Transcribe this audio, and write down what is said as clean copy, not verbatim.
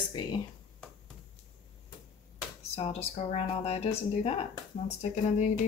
So I'll just go around all the edges and do that. And stick it in the